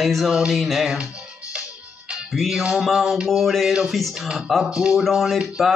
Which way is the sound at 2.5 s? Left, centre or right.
Centre.